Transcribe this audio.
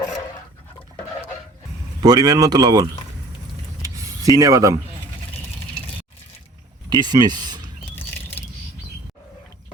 পরিমাণ মতো লবণ, চীনা বাদাম, কিশমিশ।